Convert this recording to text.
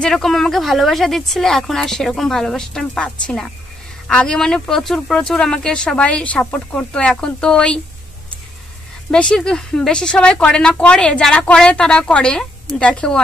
যেরকম আমাকে ভালোবাসা দিচ্ছিলে, এখন আর সেরকম ভালোবাসাটা আমি পাচ্ছি না। আগে মানে প্রচুর প্রচুর আমাকে সবাই সাপোর্ট করতো, এখন তো ওই বেশি বেশি সবাই করে না, করে যারা করে তারা করে, দেখেও।